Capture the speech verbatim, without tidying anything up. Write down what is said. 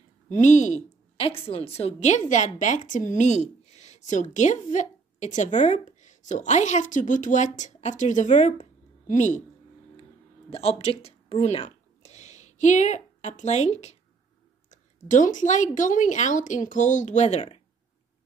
Me. Excellent. So give that back to me. So give, it's a verb. So I have to put what after the verb? Me, the object pronoun. Here, a blank. Don't like going out in cold weather.